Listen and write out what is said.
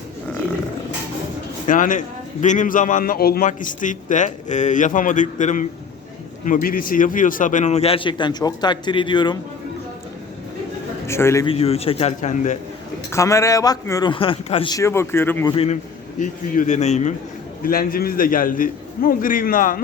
Yani benim zamanla olmak isteyip de yapamadıklarımı birisi yapıyorsa ben onu gerçekten çok takdir ediyorum. Şöyle videoyu çekerken de kameraya bakmıyorum, karşıya bakıyorum. Bu benim ilk video deneyimim. Dilencimiz de geldi. No grivna.